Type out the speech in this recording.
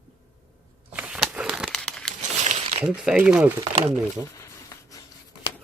계속 쌓이기만 하고 큰일 났네, 이거.